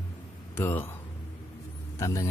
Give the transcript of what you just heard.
Tuh tandanya.